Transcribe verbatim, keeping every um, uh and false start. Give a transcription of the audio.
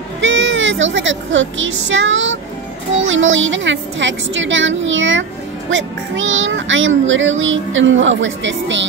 This, it looks like a cookie shell. Holy moly, even has texture down here. Whipped cream. I am literally in love with this thing.